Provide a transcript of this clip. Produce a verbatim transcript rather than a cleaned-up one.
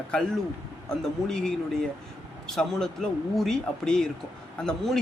கல் அந்த மூலிகையினுடைய சமூலத்தில் ஊறி அப்படியே இருக்கும். அந்த மூலிகை.